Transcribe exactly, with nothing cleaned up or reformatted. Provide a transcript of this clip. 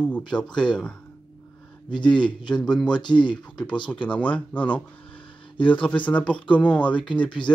Et puis après, euh, vider déjà une bonne moitié pour que les poissons qu'il y en a moins. Non, non. Ils attrapaient ça n'importe comment avec une épuisette.